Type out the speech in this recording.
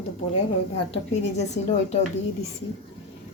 দুপুরের ওই ভাতটা ফ্রিজে ছিল, ওইটাও দিয়ে দিছি।